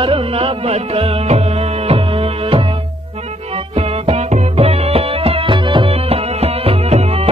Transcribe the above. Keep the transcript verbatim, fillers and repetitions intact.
ना बचना।